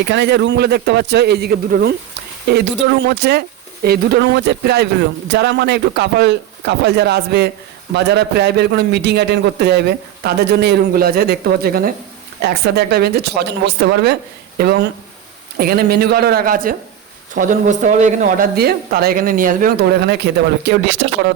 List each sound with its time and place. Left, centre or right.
0.0 s speech: right